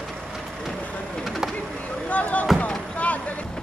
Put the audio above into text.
Non lo so.